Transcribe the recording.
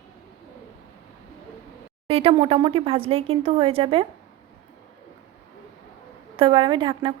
তো এটা মোটামুটি ভাজলেই কিন্তু হয়ে যাবে। তো এবার আমি ঢাকনা।